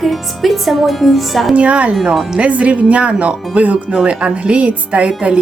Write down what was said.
Спить самотній сад. Геніально, незрівняно! Вигукнули англієць та італієць.